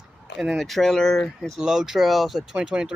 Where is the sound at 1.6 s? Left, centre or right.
Centre.